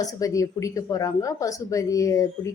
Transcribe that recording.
பசுபதியை பிடிக்க போகிறாங்க. பசுபதியை பிடி.